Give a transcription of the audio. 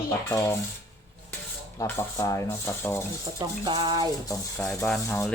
ปลาตอง ลาบปลากายเนาะ ปลาตอง ปลาตองกาย ปลาตองกายบ้านเฮา